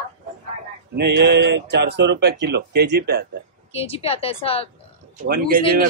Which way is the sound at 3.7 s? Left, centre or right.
Centre.